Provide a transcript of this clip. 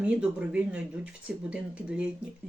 Самі добровільно йдуть в ці будинки.